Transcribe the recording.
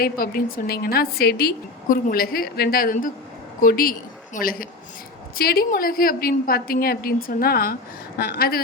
அப்படின்னு சொன்னீங்கன்னா செடி குறுமிளகு, ரெண்டாவது வந்து கொடி மிளகு. செடி மிளகு அப்படின்னு பார்த்தீங்க அப்படின்னு சொன்னால் அது.